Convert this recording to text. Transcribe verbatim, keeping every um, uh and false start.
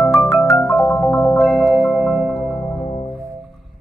(no speech)